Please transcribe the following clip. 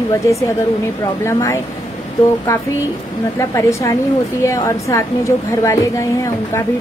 वजह से अगर उन्हें प्रॉब्लम आए तो काफ़ी मतलब परेशानी होती है और साथ में जो घर वाले गए हैं उनका भी।